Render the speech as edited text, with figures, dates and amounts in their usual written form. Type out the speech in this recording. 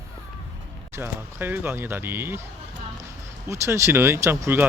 자, 콰이강의 다리. 우천시는 입장 불가.